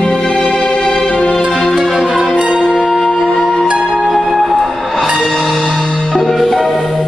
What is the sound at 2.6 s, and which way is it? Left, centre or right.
Music, centre.